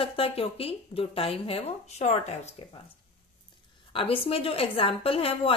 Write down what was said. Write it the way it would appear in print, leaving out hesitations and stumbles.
सकता क्योंकि जो टाइम है वो शॉर्ट है उसके पास। अब इसमें जो एग्जाम्पल है वो।